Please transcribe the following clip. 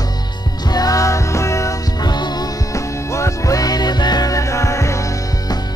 John Wilkes Booth was waiting there that night.